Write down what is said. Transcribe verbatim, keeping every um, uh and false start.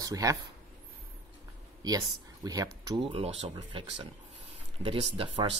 We have? Yes, we have two laws of reflection. That is the first.